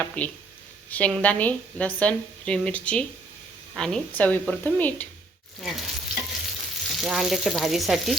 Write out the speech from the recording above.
आपली शेंगदाणे, लसण, हिरवी मिरची आणि चवीपुरतं मीठ. या अंड्याच्या भाजीसाठी.